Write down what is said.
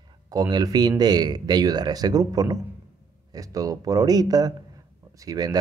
con el fin de ayudar a ese grupo, ¿no? Es todo por ahorita. Si ven de